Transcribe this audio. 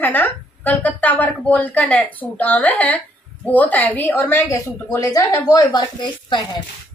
है ना, कलकत्ता वर्क बोल कर सूट आवे हैं, बहुत हैवी और महंगे सूट बोले जाए हैं, वो वर्क बेस पे है।